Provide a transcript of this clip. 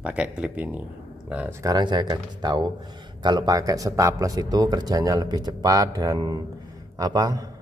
Pakai klip ini. Nah, sekarang saya kasih tahu kalau pakai staples itu kerjanya lebih cepat dan apa?